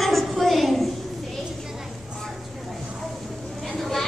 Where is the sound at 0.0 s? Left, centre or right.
Centre.